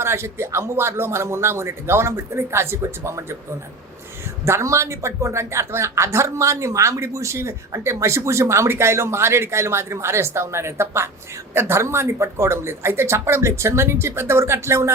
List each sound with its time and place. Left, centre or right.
0.0 s speech: right
4.4 s speech: right